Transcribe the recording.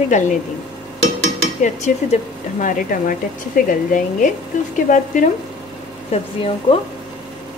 गलने देंगे। फिर अच्छे से जब हमारे टमाटर अच्छे से गल जाएंगे तो उसके बाद फिर हम सब्जियों को।